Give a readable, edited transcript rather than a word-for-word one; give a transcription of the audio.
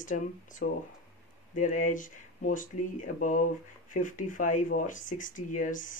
So their age mostly above 55 or 60 years.